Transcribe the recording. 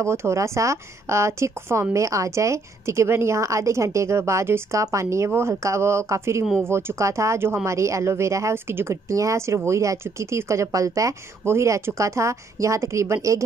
वो थोड़ा सा थिक फॉर्म में आ जाए। तकरीबन यहाँ आधे घंटे के बाद जो इसका पानी है वो हल्का वो काफ़ी रिमूव हो चुका था। जो हमारी एलोवेरा है उसकी जो गट्टियाँ हैं सिर्फ वही रह चुकी थी, उसका जो पल्प है वही रह चुका था। यहाँ तकरीबन 1